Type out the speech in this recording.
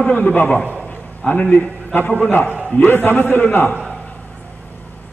ఉంది బాబా అనండి. తప్పకుండా ఏ సమస్యలున్నా.